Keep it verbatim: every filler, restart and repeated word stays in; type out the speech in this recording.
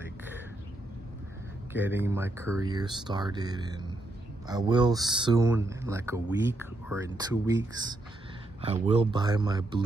Like getting my career started, and I will soon, in like a week or in two weeks, I will buy my blue.